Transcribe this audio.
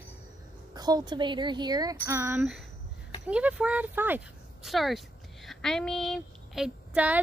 Cultivator here. I can give it 4 out of 5 stars. I mean, it does.